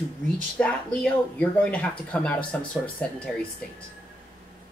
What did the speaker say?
Reach that, Leo, you're going to have to come out of some sort of sedentary state.